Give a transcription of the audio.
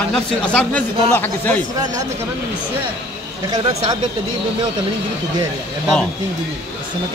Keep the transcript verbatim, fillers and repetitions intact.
عن نفسي الأسعار نزلت والله يا حاج سيد. بص بقى الأهم كمان من السعر ده، خلي بالك ساعات بيتا دي ب مية وتمانين جنيه تجاري، يعني آه. ب ميتين جنيه بس. ما.